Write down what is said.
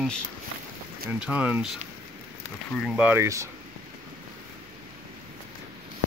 And tons of fruiting bodies.